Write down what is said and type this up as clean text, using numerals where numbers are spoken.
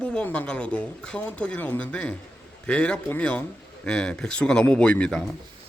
15번 방갈로도 카운터기는 없는데 대략 보면 백수가 넘어 보입니다.